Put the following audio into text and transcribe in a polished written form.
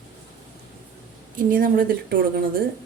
ഇനി നമ്മളിതിലിട്ട് കൊടുക്കുന്നത്